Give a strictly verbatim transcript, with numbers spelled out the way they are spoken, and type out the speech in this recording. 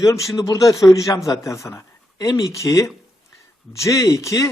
Diyorum şimdi burada söyleyeceğim zaten sana. M iki C iki.